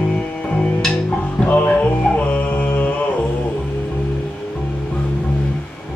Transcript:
Oh, oh.